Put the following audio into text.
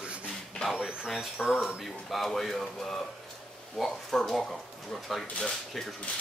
It be by way of transfer or be by way of preferred walk-on. We're going to try to get the best kickers we